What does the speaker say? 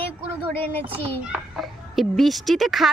অনেকগুলো ধরে এনেছি। এই বৃষ্টিতে।